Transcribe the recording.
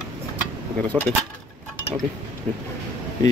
Porque resorte. Ok.